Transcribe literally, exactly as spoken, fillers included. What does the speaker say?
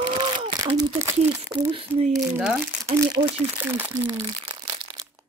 Они такие вкусные. Да? Они очень вкусные.